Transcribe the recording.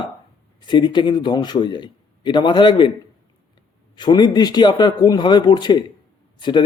সেদিকটা কিন্তু ধ্বংস হয়ে যায়। এটা মাথায় রাখবেন। শনির দৃষ্টি আপনার কোনভাবে পড়ছে সেটা।